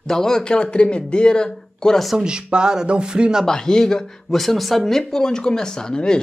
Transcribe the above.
Dá logo aquela tremedeira, coração dispara, dá um frio na barriga, você não sabe nem por onde começar, não é mesmo?